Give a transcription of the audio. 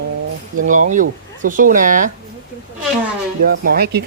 ยังร้องอยู่ สู้ๆนะ เดี๋ยวหมอให้กิน